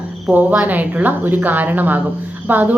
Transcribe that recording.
പോവാനായിട്ടുള്ള ഒരു കാരണമാകും. അപ്പോൾ.